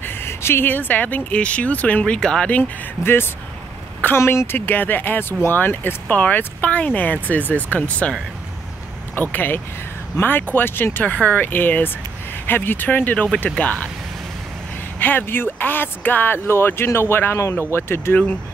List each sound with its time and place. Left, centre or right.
0.0 s speech: left
2.1 s speech: centre
3.0 s speech: left
4.2 s speech: left
4.5 s speech: left
9.1 s speech: left
11.1 s speech: left
15.0 s speech: left
16.4 s speech: left